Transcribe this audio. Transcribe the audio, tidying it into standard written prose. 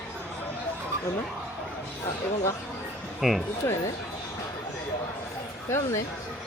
얼마? 아, 이건가? 응. 6,000원이네? 괜찮네.